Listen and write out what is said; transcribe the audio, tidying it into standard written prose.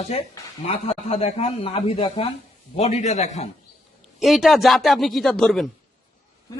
আছে। মাথা দেখান, নাভি দেখান, বডিটা দেখান। এইটা যাতে আপনি কি জাত ধরবেন? মানে।